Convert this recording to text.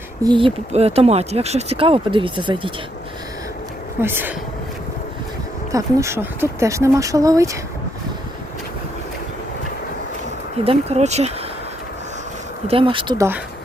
Її томатів. Якщо цікаво, подивіться, зайдіть. Ось. Так, ну що, тут теж нема що ловить. Йдемо, коротше, йдемо аж туди.